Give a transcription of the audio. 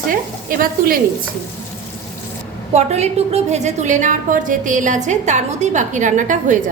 এবার তুলে নিচ্ছি। পটলের টুকরো ভেজে তুলে নেওয়ার পর যে তেল আছে তার মধ্যেই বাকি রান্নাটা হয়ে যাবে।